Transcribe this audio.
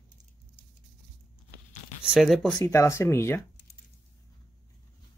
Se deposita la semilla.